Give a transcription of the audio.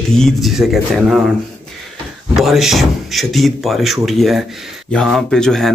शदीद जिसे कहते हैं ना बारिश, शदीद बारिश हो रही है। यहाँ पे जो है।